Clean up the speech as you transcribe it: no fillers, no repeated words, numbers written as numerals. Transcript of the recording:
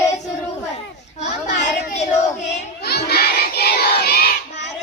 शुरू कर. हम भारत के लोग हैं. हम भारत के लोग हैं. भारत.